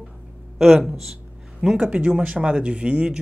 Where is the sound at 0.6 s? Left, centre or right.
Centre.